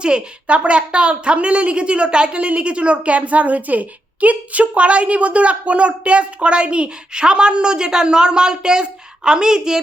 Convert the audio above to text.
তারপরে একটা থাম্বনেলে লিখেছিল, টাইটেলে লিখেছিল ওর ক্যান্সার হয়েছে। কিচ্ছু করায়নি বন্ধুরা, কোনো টেস্ট করায়নি, সামান্য যেটা নর্মাল টেস্ট। আমি যে